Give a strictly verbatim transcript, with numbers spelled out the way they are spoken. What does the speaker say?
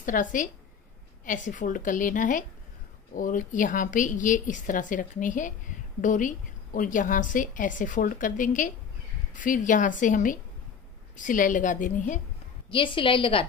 तरह से ऐसे फोल्ड कर लेना है और यहाँ पे ये इस तरह से रखनी है डोरी और यहाँ से ऐसे फोल्ड कर देंगे। फिर यहाँ से हमें सिलाई लगा देनी है। ये सिलाई लगा।